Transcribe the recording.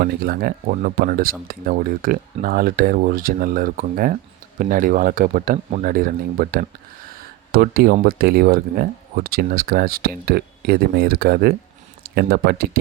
பண்ணிக்கலாங்க. 1.12 சம்திங் தான் ஓடி இருக்குது. 4 டயர் ஒரிஜினலில் இருக்குங்க. பின்னாடி வாழைக்காய் பட்டன், முன்னாடி ரன்னிங் பட்டன். தொட்டி ரொம்ப தெளிவாக இருக்குங்க. ஒரு சின்ன ஸ்க்ராட்ச் டென்ட்டு எதுவுமே இருக்காது. எந்த பட்டி.